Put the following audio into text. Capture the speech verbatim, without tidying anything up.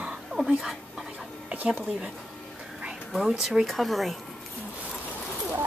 Oh my god, oh my god, I can't believe it. Right, road to recovery.